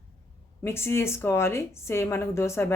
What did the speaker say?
Mixie చేసుకోవాలి. Same మనకు దోశ.